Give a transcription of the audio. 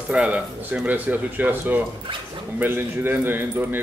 Strada, sembra sia successo un bel incidente nei dintorni.